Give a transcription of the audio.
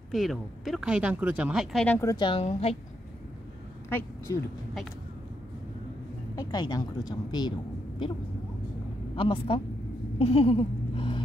ペロペロ階段クロちゃんも、はい、階段クロちゃん、はい。はい、チュール、はい。はい、階段クロちゃんもペロペロ。あんますか？